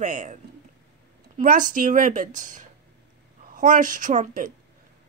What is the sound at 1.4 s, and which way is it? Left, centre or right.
Speech, right.